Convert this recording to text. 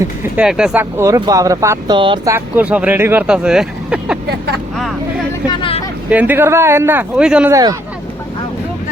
একটা চাক, ওরে বাপরে, পাথর চাক্কু সব রেডি করতেছে। এন্তি করবা এন না ওই জন্য যায়।